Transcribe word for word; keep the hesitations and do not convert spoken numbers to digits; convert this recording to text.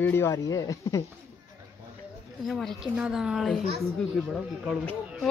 Video आ रही है। ये हमारे किन्ना दाना वाले। बड़ा।